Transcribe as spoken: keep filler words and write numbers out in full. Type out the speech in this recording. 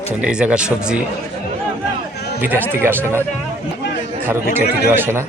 কারণ এই জায়গার সবজি বিদেশ থেকে আসে না, খারুপেটিয়া থেকে আসে না।